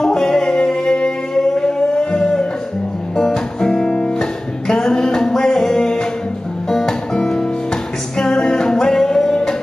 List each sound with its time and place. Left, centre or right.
0.0 s music: centre
4.2 s music: centre